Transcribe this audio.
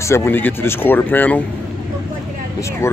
Except when you get to this quarter panel. This quarter